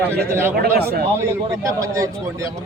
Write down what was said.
లేకుండా పెట్టే పని చేయించుకోండి. ఎంత.